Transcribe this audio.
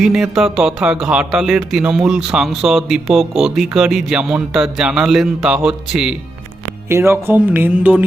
নেতা তথা ঘাটালের তৃণমূল সাংসদ দীপক অধিকারী যেমনটা জানালেন তা হচ্ছে, এরকম নিন্দনীয়।